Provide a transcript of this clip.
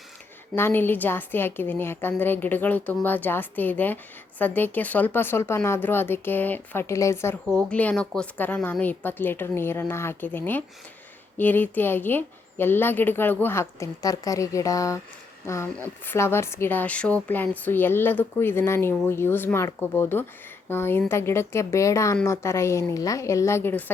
ನಾನಿಲ್ಲಿ ಜಾಸ್ತಿ ಹಾಕಿದ್ದೀನಿ, ಯಾಕಂದರೆ ಗಿಡಗಳು ತುಂಬ ಜಾಸ್ತಿ ಇದೆ. ಸದ್ಯಕ್ಕೆ ಸ್ವಲ್ಪ ಸ್ವಲ್ಪನಾದರೂ ಅದಕ್ಕೆ ಫರ್ಟಿಲೈಸರ್ ಹೋಗಲಿ ಅನ್ನೋಕ್ಕೋಸ್ಕರ ನಾನು 20 ಲೀಟ್ರ್ ನೀರನ್ನು ಹಾಕಿದ್ದೀನಿ. ಈ ರೀತಿಯಾಗಿ ಎಲ್ಲ ಗಿಡಗಳಿಗೂ ಹಾಕ್ತೀನಿ. ತರಕಾರಿ ಗಿಡ, ಫ್ಲವರ್ಸ್ ಗಿಡ, ಶೋ ಪ್ಲ್ಯಾಂಟ್ಸು ಎಲ್ಲದಕ್ಕೂ ಇದನ್ನು ನೀವು ಯೂಸ್ ಮಾಡ್ಕೋಬೋದು. ಇಂಥ ಗಿಡಕ್ಕೆ ಬೇಡ ಅನ್ನೋ ಥರ ಏನಿಲ್ಲ, ಎಲ್ಲ ಗಿಡ.